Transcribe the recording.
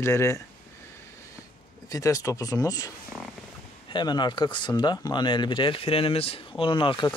İleri vites topuzumuz. Hemen arka kısımda manuel bir el frenimiz. Onun arka